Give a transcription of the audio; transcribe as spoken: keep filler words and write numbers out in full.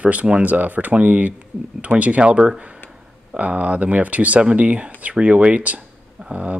First one's uh, for twenty, twenty-two caliber. Uh, then we have two seventy, three oh eight, uh,